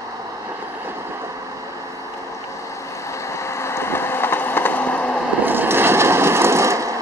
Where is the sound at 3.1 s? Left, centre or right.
Left; by 5.1 s centre.